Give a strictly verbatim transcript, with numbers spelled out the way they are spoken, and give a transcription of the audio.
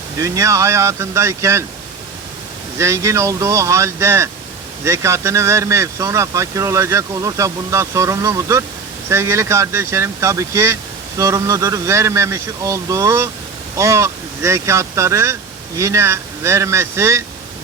Dünya hayatındayken zengin olduğu halde zekatını vermeyip sonra fakir olacak olursa bundan sorumlu mudur? Sevgili kardeşlerim, tabii ki sorumludur. Vermemiş olduğu o zekatları yine vermesi.